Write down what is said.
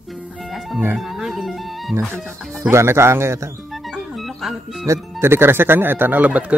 Beas Nya. Mana gini. Nya. Sugane kaangge eta. Alhamdulillah kaangge pisan. Nya tadi karesekannya eta na lebetkeun.